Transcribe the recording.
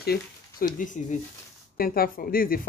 Okay, so this is it. Center from this is the